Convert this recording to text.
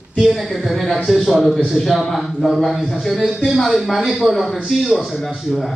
Tiene que tener acceso a lo que se llama la urbanización. El tema del manejo de los residuos en la ciudad.